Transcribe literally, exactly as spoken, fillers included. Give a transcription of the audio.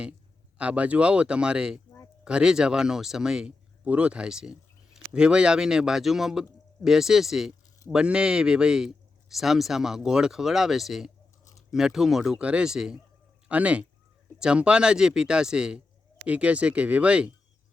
આ બાજુ આવો, તમારે ઘરે જવાનો સમય પૂરો થાય છે. વેવાઈ આવીને બાજુમાં બેસે છે. બંને વેવાઈ સામસામા ગોળ ખવડાવે છે, મીઠું મોઢું કરે છે અને ચંપાના જે પિતા છે એ કહે છે કે વેવાઈ.